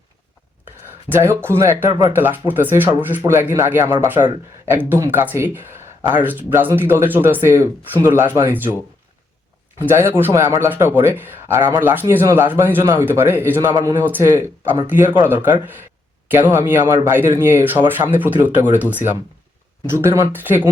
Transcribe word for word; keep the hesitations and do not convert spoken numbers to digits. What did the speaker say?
যাই হোক, খুলনা একটার পর একটা লাশ পড়তেছে। সর্বশেষ পড়লো একদিন আগে আমার বাসার একদম কাছেই। আর রাজনৈতিক দলদের চলতেছে সুন্দর লাশ বাণিজ্য। জানি না কোন সময় আমার লাশটাও পড়ে। আর আমার লাশ নিয়ে যেন লাশ বাণিজ্য না হইতে পারে, এই জন্য আমার মনে হচ্ছে আমার ক্লিয়ার করা দরকার কেন আমি আমার ভাইদের নিয়ে সবার সামনে প্রতিরোধটা গড়ে তুলছিলাম। যুদ্ধের মাঠে।